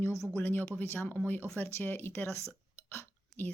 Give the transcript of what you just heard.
W ogóle nie opowiedziałam o mojej ofercie i teraz.